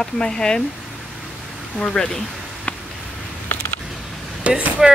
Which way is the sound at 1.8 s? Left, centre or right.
Centre.